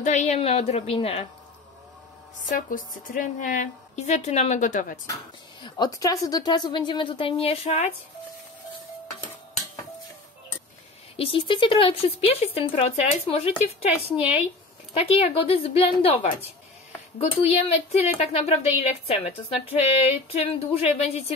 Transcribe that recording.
Dodajemy odrobinę soku z cytryny i zaczynamy gotować. Od czasu do czasu będziemy tutaj mieszać. Jeśli chcecie trochę przyspieszyć ten proces, możecie wcześniej takie jagody zblendować. Gotujemy tyle tak naprawdę, ile chcemy. To znaczy, czym dłużej będziecie